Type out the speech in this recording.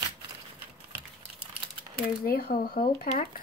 Here's the Ho-Oh pack.